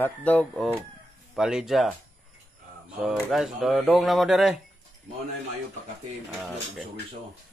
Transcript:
Hotdog o palija. So guys, dodong na mo dire. Mao na mayo pakatim itlog ug soriso.